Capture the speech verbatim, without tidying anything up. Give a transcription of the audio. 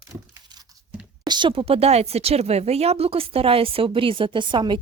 Якщо попадається червиве яблуко, стараюся обрізати саме.